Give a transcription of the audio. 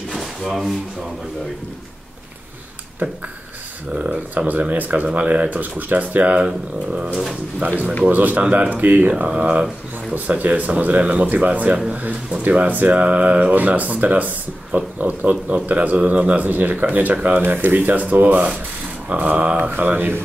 Vám sa vám tak darí? Tak samozrejme dneska sme mali aj trošku šťastia, dali sme gól zo štandardky a v podstate samozrejme motivácia od nás teraz, od teraz od nás nič nečaká nejaké víťazstvo a chalani.